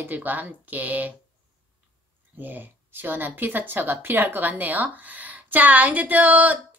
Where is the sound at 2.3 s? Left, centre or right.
Right.